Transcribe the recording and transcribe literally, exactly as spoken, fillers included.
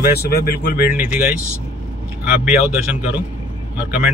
सुबह सुबह बिल्कुल भीड़ नहीं थी गाइस, आप भी आओ दर्शन करो और कमेंट।